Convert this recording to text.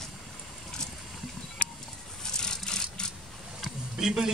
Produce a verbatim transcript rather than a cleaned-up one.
Biblia.